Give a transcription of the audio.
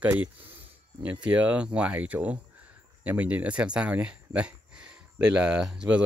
Cây phía ngoài chỗ nhà mình thì nữa xem sao nhé. Đây, đây là vừa rồi.